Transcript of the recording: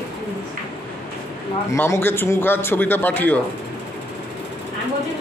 মামুকে চুমু খাওয়ার ছবিটা পাঠিও।